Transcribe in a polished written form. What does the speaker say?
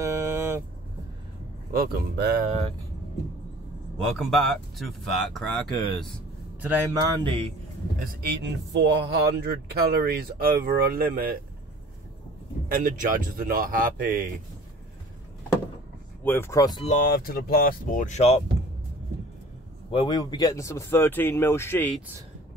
Welcome back. Welcome back to Fat Crackers. Today Mandy has eaten 400 calories over a limit and the judges are not happy. We've crossed live to the plasterboard shop where we will be getting some 13mm sheets.